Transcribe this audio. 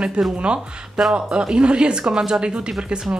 Per uno, però io non riesco a mangiarli tutti perché sono